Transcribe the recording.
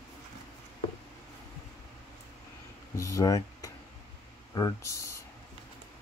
Zach Ertz.